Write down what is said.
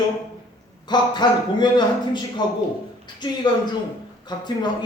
각 단 공연은 한 팀씩 하고 축제 기간 중 각 팀.